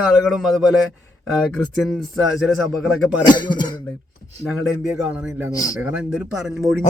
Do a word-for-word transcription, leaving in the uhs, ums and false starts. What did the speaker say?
ആളുകളും അതുപോലെ ആ, ക്രിസ്ത്യൻ സ- ചില സഭകളൊക്കെ പരാതി കൊടുത്തിട്ടുണ്ട്, ഞങ്ങളുടെ എം പിയെ കാണാനില്ല എന്ന് പറഞ്ഞിട്ട്. കാരണം എന്തൊരു പറഞ്ഞു മൊഴിഞ്ഞ.